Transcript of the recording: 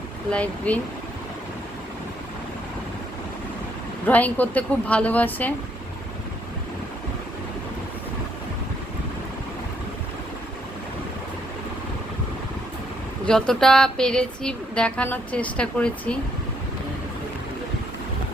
Light green. Drawing করতে খুব ভালোবাসে। যতটা পেরেছি দেখানোর চেষ্টা করেছি।